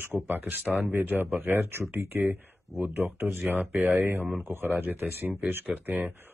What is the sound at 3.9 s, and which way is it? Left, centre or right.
Speech, right.